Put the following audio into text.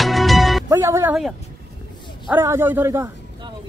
भैया भैया भैया, अरे आ जाओ इधर इधर।